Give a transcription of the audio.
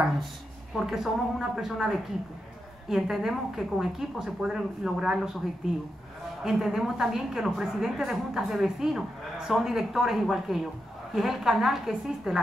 Años. Porque somos una persona de equipo y entendemos que con equipo se pueden lograr los objetivos. Entendemos también que los presidentes de juntas de vecinos son directores igual que yo y es el canal que existe.